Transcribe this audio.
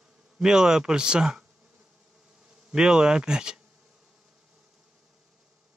Белая пыльца. Белая опять.